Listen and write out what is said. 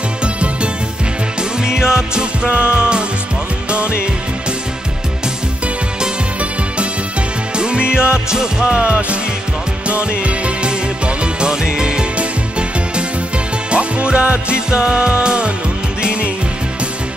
তুমি আছো প্রাণ স্পন্দনে, তুমি আছো হাসি ক্রন্দনে বন্ধনে, অপরাজিতা নন্দিনী।